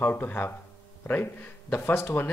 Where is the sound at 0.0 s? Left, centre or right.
Left.